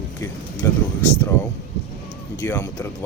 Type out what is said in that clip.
Для других страв. Діаметр.